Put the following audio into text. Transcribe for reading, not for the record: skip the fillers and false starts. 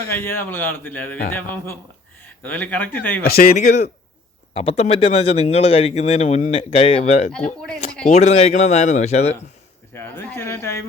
കഴിഞ്ഞാൽ നമ്മൾ കാണത്തില്ല. അത് പിന്നെ അപ്പം അതുപോലെ കറക്റ്റ് ടൈം. പക്ഷേ എനിക്കൊരു അബദ്ധം പറ്റിയെന്ന് വെച്ചാൽ നിങ്ങൾ കഴിക്കുന്നതിന് മുന്നേ കൂടെ ഇരുന്ന് കഴിക്കണമെന്നായിരുന്നു. പക്ഷെ അത് പക്ഷെ അത് ചില ടൈം.